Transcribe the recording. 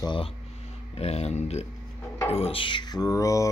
saw, and it was struggling.